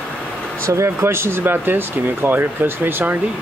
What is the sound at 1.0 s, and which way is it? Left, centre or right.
Speech, right.